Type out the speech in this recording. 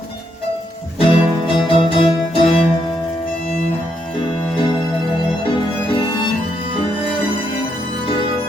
(no speech)